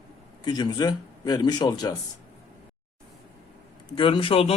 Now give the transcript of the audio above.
gücümüzü vermiş olacağız. Görmüş olduğunuz